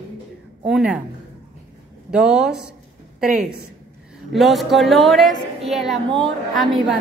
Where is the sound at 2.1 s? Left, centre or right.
Centre.